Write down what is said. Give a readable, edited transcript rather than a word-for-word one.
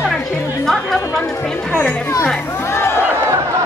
On our cheer does not have them run the same pattern every time.